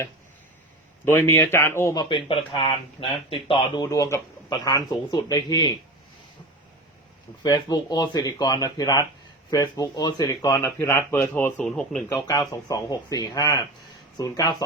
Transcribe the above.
โดยมีอาจารย์โอมาเป็นประธานนะ ติดต่อดูดวงกับประธานสูงสุดได้ที่ Facebook โอสิริกรอภิรัตน์ Facebook โอสิริกรอภิรัตน์เบอร์โทร 0619922645 09